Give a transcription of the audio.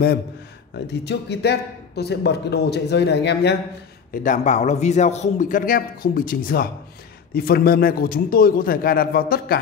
Mềm. Đấy, thì trước khi test tôi sẽ bật cái đồ chạy dây này anh em nhé, để đảm bảo là video không bị cắt ghép, không bị chỉnh sửa. Thì phần mềm này của chúng tôi có thể cài đặt vào tất cả.